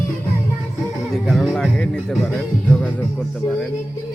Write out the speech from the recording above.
যদি কারো লাগে নিতে পারেন, যোগাযোগ করতে পারেন।